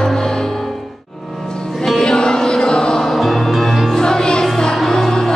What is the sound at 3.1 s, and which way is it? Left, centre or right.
Music, centre.